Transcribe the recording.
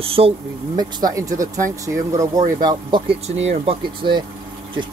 Salt, we mix that into the tank so you haven't got to worry about buckets in here and buckets there. Just